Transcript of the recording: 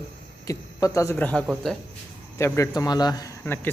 कितपत आज ग्राहक होतं आहे ते अपडेट तुम्हाला नक्कीच.